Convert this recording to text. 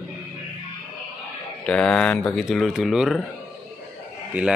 Dan bagi dulur-dulur, bila